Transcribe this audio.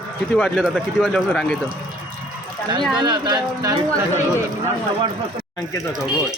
किती वाजलेत आता? किती वाजल्यापासून रांगेत? मी 9 वाजता येईल, 9 वाजता. रांगेत असो रोज.